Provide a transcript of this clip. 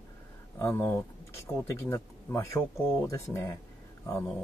気候的な、標高ですね。